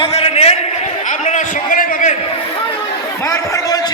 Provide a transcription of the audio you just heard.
নেন, আপনারা সকলে পাবেন। বারবার বলছি।